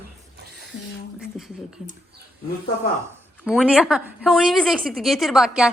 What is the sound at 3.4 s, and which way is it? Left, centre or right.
A woman's voice, centre.